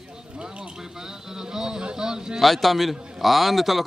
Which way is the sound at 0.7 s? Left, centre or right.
Centre.